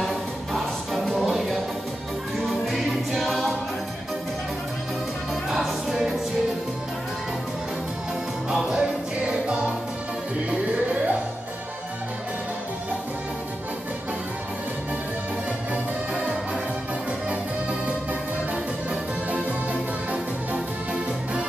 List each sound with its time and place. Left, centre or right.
0.0 s music: centre
5.5 s music: centre
8.5 s music: centre
10.5 s music: right
20.1 s music: centre